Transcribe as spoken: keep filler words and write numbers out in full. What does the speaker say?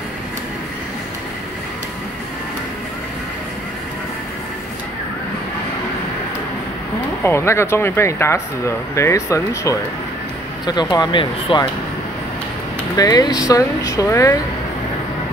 哦，那个终于被你打死了，雷神锤，这个画面很帅，雷神锤。